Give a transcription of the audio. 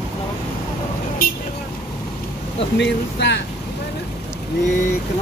Pemirsa. Di.